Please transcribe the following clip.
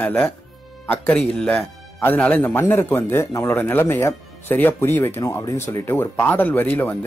மேல அக்கறை இல்லை, அதனால இந்த மன்னருக்கு வந்து நம்மளோட நிலைமைய சரியா புரிய வைக்கணும் அப்படின்னு சொல்லிட்டு ஒரு பாடல் வரியில வந்து.